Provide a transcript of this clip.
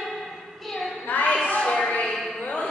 Here. Nice, Sherry. Really.